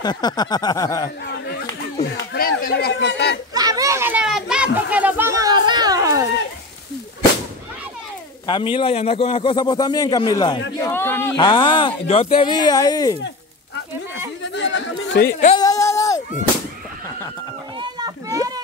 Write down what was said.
La frente le iba a explotar. Camila, levantate que nos van a agarrar. Camila, ¿y andás con esas cosas vos también, Camila? Ah, yo te vi ahí. Sí. ¡Ey, ey, ey, ey!